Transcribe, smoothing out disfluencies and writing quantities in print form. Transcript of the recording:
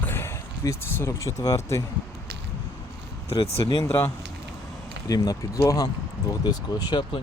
244, три циліндра, рівна підлога, двохдискове щеплення.